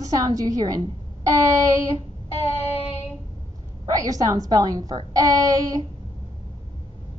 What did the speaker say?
The sounds you hear in A. A. Write your sound spelling for A.